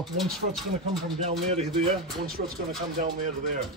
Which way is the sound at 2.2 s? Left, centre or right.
Right.